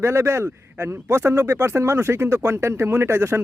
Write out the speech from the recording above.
Available. 95% মানুষই কিন্তু content monetization.